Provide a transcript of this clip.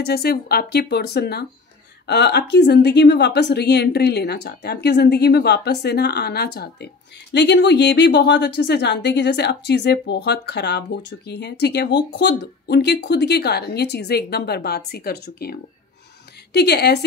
जैसे आपके पर्सन ना आपकी ज़िंदगी में वापस री एंट्री लेना चाहते हैं, आपकी ज़िंदगी में वापस से ना आना चाहते हैं, लेकिन वो ये भी बहुत अच्छे से जानते हैं कि जैसे अब चीज़ें बहुत ख़राब हो चुकी हैं, ठीक है, वो खुद उनके खुद के कारण ये चीज़ें एकदम बर्बाद सी कर चुके हैं वो, ठीक है। ऐसी।